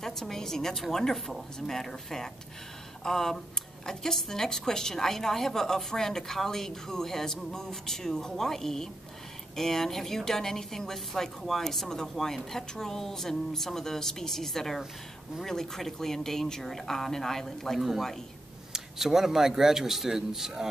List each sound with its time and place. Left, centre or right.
0.0 s a woman's voice: centre